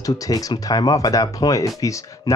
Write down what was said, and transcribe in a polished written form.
To take some time off at that point if he's not.